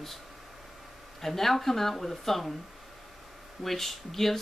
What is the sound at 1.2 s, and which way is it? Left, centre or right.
Speech, centre.